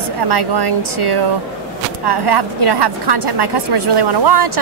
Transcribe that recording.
Am I going to have content my customers really want to watch?